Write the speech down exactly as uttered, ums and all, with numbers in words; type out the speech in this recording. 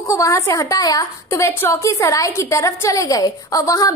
को वहां से हटाया तो वे चौकी सराय की तरफ चले गए और वहां।